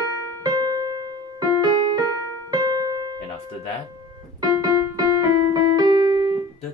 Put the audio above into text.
And after that, the